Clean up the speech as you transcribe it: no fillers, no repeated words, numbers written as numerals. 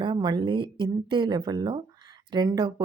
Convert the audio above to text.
మళ్ళీ ఇంతే లెవెల్లో రెండవ.